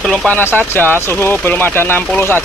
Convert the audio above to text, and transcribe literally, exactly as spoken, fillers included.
Belum panas saja, suhu belum ada enam puluh saja.